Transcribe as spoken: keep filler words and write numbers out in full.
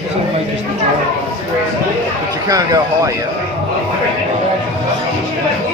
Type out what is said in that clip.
But you can't go high yet.